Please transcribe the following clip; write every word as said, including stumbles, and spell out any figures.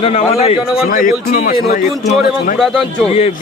বাংলার জনগণকে বলছি, এই নতুন চোর এবং পুরাতন চোর।